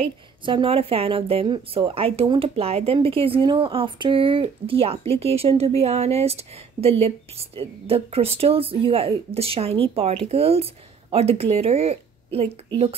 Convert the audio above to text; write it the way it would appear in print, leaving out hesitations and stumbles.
So I'm not a fan of them, so I don't apply them because, you know, after the application, to be honest, the lips, the crystals, you got the shiny particles or the glitter, like, looks.